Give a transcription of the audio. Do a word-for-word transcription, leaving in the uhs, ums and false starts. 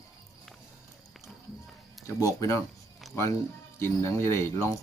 จะบวกพี่น้อง วันกินหนังจะได้ลอง